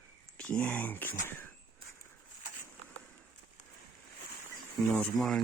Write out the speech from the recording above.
Pięknie. Normalnie.